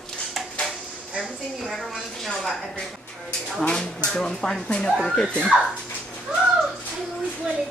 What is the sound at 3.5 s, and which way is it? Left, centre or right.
A woman's voice, centre.